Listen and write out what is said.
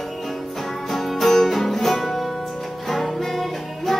ที่ผ่านมาได้